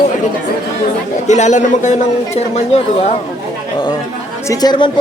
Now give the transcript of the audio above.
Kilala naman kayo ng chairman nyo, di ba? Oo. Si chairman po.